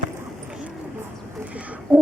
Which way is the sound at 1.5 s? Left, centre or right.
Right.